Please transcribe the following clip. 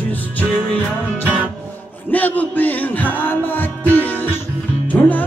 Just cherry on top. I've never been high like this. Turn out.